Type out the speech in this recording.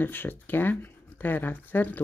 Wszystkie. Teraz serduszko.